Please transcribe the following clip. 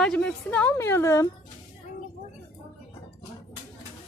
Hepsini almayalım. Anne bu.